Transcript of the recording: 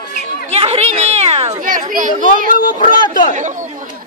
Не охренел! Не охренел! Моего брата!